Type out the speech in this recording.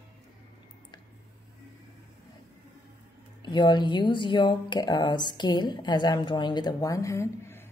You all use your scale as I'm drawing with the one hand.